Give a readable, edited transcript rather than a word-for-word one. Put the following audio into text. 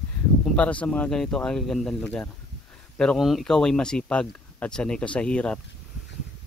Kumpara sa mga ganito kagagandang lugar. Pero kung ikaw ay masipag at sanay ka sa hirap,